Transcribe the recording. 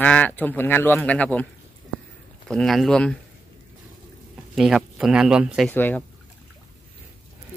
มาชมผลงานรวมกันครับผม ผลงานรวม นี่ครับ ผลงานรวมใส่สวยครับ